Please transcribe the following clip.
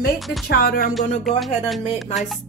Make the chowder, I'm going to go ahead and make my